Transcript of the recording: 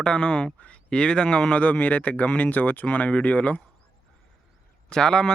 తోటను ఏ విధంగా ఉన్నదో మీరైతే గమనించవచ్చు మన వీడియోలో. చాలామంది.